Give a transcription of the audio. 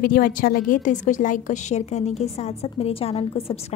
Video अच्छा लगे तो इसको लाइक और शेयर करने के साथ साथ मेरे चैनल को सब्सक्राइब।